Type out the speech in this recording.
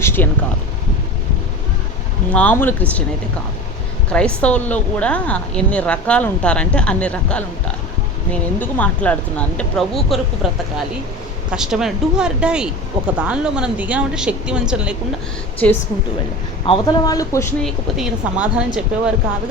Christian కాదు, మామూలు Christian అయితే కాదు. క్రైస్తవుల్లో కూడా ఎన్ని రకాలు ఉంటారంటే అన్ని రకాలు ఉంటారు. నేను ఎందుకు మాట్లాడుతున్నాను అంటే ప్రభు కొరకు బ్రతకాలి, కష్టమైన do or die. ఒక దానిలో మనం దిగామంటే శక్తి వంచన లేకుండా చేసుకుంటూ వెళ్ళాలి. అవతల వాళ్ళు క్వశ్చన్ వేయకపోతే ఈయన సమాధానం చెప్పేవారు కాదు.